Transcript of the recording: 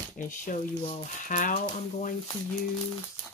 and show you all how I'm going to use.